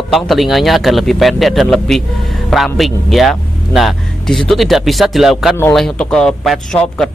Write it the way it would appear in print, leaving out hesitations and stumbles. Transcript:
Potong telinganya agar lebih pendek dan lebih ramping ya. Nah, di situ tidak bisa dilakukan oleh untuk ke pet shop, ke